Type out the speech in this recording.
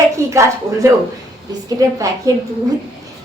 কি কাজ করলো, বিস্কিটের প্যাকেট, দুধ।